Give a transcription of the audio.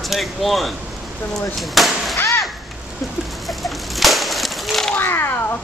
Take one. Demolition. Wow!